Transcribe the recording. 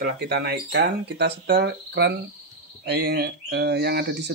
Setelah kita naikkan, kita setel keran yang ada di